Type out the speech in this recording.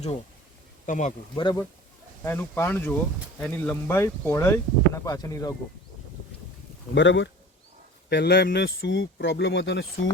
જુઓ તમાકુ, બરાબર? એનું પાન જુઓ, એની લંબાઈ, પહોળાઈ અને પાછળની રગો, બરાબર? પહેલાં એમને શું પ્રોબ્લેમ હતો અને શું